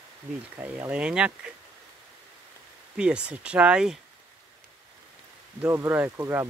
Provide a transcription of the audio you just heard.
Biljka je jelenjak, pije se čaj, dobro je koga